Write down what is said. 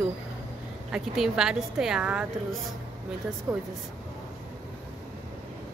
Aqui tem vários teatros, muitas coisas.